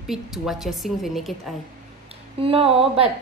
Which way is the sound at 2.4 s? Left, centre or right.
Centre.